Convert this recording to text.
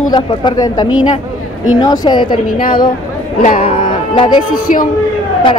Dudas por parte de Antamina y no se ha determinado la decisión para